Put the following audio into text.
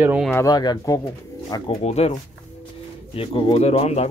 Dieron un ataque al coco, al cocotero. Y el cocotero anda.